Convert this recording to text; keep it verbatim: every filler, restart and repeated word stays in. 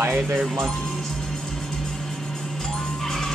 Why are there monkeys?